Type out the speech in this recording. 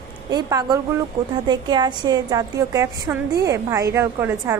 এই পাগলগুলো কোথা থেকে আসে জাতীয় ক্যাপশন দিয়ে ভাইরাল করে ছাড়।